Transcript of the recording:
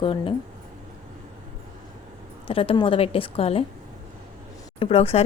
తర్వాత మూత పెట్టేసుకోవాలి. ఇప్పుడు ఒకసారి.